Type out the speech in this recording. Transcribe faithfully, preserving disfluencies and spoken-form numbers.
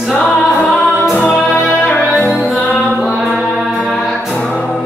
Somewhere in the black.